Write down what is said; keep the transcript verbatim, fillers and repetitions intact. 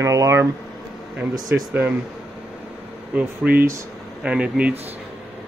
An alarm and the system will freeze, and it needs.